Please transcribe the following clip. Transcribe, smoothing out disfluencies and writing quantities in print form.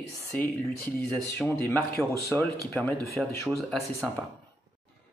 C'est l'utilisation des marqueurs au sol qui permettent de faire des choses assez sympas.